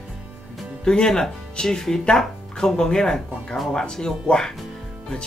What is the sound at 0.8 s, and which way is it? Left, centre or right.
Speech, centre.